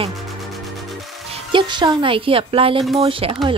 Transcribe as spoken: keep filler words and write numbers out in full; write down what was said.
Chất son này khi apply lên môi sẽ hơi.